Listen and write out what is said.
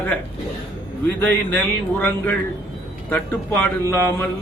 விதை நெல் உரங்கள் தட்டுப்பாடு இல்லாமல்.